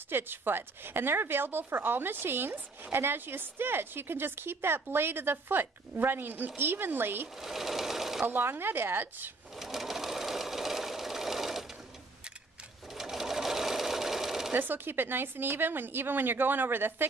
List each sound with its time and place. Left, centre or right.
0.1 s speech: right
7.4 s sewing machine: centre
8.3 s speech: right
9.6 s sewing machine: centre
12.9 s sewing machine: centre
14.5 s speech: right